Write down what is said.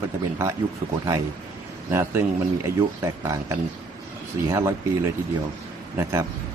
ก็จะเป็นพระยุคสุโขทัย นะซึ่งมันมีอายุแตกต่างกัน 400-500 ปีเลยทีเดียวนะครับ